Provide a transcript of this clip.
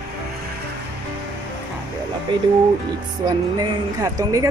ค่ะเดี๋ยวเราไปดูอีกส่วนหนึ่งค่ะ ตรงนี้ก็